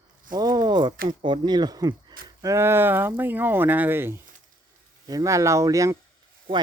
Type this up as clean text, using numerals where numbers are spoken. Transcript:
โอ้ต้องปลดนี่ลง เออ ไม่โง่นะเฮ้ย เห็นว่าเราเลี้ยง